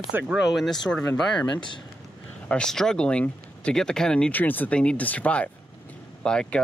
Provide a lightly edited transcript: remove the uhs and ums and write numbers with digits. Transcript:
Plants that grow in this sort of environment are struggling to get the kind of nutrients that they need to survive. Like